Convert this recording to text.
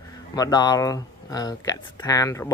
មកដល់កសិដ្ឋានរបស់។